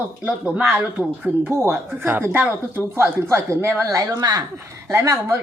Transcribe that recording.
รถตัวมารถถูกขึ้นผู้อะคือ ครับ ขึ้นทางรถคือสูงค่อยขึ้นค่อยขึ้นแม่มันไหลลงมาไหลมากก็บ่